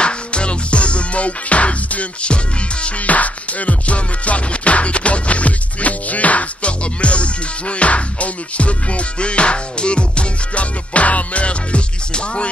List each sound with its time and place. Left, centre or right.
0.0 s music: left
3.1 s music: left